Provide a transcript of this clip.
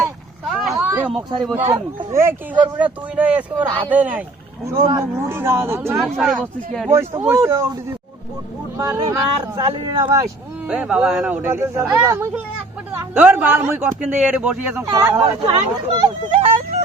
এ মোক সারি বসছেন। এ কি করবি রে তুই নাই, আজকে মোর হাতে নাই। মুড়ি খাওয়া দেখছি। মোক সারি বসছিস কে? বস তো বস তো, উঠি বুট বুট বুট মার রে মার, চালি না ভাই। এ বাবা, এনা উঠে গেলি খেলা। ধর বাল, মুই কতক্ষণ দিয়ে এড়ে বসি আছি খেলা খেলা।